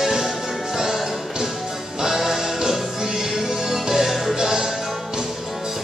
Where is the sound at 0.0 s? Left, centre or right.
Centre.